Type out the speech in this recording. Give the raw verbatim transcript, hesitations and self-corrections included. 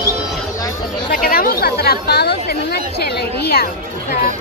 O sea, quedamos atrapados en una chelería. O sea,